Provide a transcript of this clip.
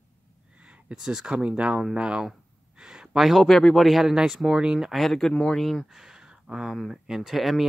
It's just coming down now. But I hope everybody had a nice morning. I had a good morning. And to Emmy,